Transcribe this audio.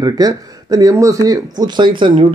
இருக்குது. Then MSc food science and.